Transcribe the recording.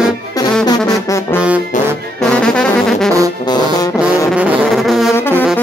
(no speech)